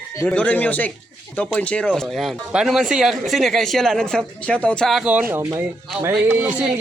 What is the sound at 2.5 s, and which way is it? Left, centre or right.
Speech, centre.